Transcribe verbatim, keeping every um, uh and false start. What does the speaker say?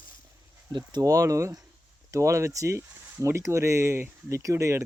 இந்த தோலும் தோலை வச்சு முடிக்கு ஒரு லிக்யூடு எடு.